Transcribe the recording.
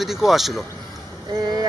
Político o asilo.